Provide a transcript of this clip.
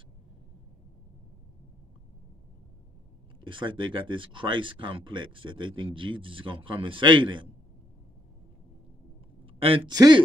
It's like they got this Christ complex that they think Jesus is going to come and save them. Until